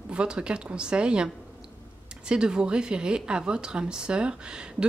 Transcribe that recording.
Votre carte conseil, c'est de vous référer à votre âme sœur, de